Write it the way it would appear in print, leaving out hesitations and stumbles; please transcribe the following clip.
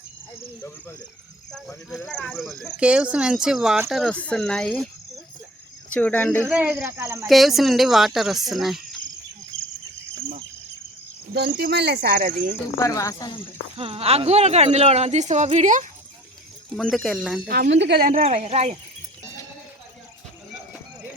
Caves నుంచి water వస్తున్నాయి చూడండి. కేవ్స్ నుండి వాటర్ వస్తున్నాయి. దొంతి మల్లె సార్ అది. సూపర్ వాసన ఉంటుంది. ఆ గోర నిలవడం తీస్తావా వీడియో? ముందుకు వెళ్ళండి. ముందుకు వెళ్ళండి, రావయ్య రాయ.